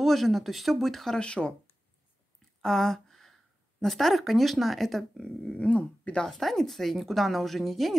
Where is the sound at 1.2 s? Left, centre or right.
Left.